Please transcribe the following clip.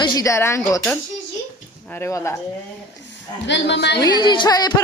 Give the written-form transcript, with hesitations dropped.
Jî dereng gotin. Erê wala. Wî jî çayê pir.